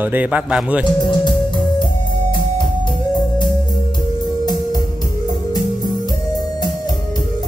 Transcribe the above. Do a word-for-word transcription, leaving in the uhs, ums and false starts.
đê Bass ba mươi.